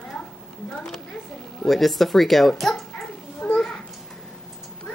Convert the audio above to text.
Witness the freak out.